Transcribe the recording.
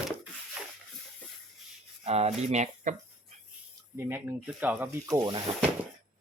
ดีแม็กกับ ดีแม็ก 1.9 กับวีโก้นะครับ